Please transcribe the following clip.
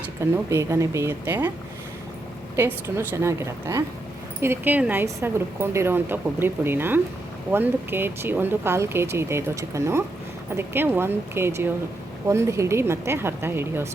Chicken ಬೇಗನೆ ಬೇಯುತ್ತೆ, ಟೇಸ್ಟೂ ಚೆನ್ನಾಗಿರುತ್ತೆ. ಇದಕ್ಕೆ ನೈಸಾಗಿ ರುಬ್ಕೊಂಡಿರೋವಂಥ ಕೊಬ್ಬರಿ ಪುಡಿನ 1 kg, 1.25 kg ಇದೆ ಇದು ಚಿಕನ್ನು. ಅದಕ್ಕೆ 1 kg, ಒಂದು ಹಿಡಿ ಮತ್ತು ಅರ್ಧ ಹಿಡಿಯೋಷ್ಟು.